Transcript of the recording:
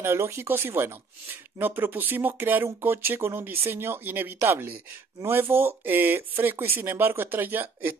Analógicos y bueno, nos propusimos crear un coche con un diseño inevitable, nuevo, fresco y sin embargo